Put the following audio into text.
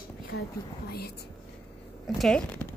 We gotta be quiet. Okay.